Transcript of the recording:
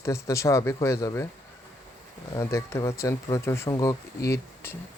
আস্তে আস্তে স্বাভাবিক হয়ে যাবে। দেখতে পাচ্ছেন প্রচুর সংখ্যক ইট।